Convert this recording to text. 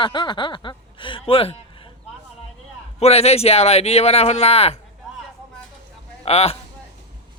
ผู้ใดใช้เสียอร่อยดีวะนะเพิ่นว่า อ่า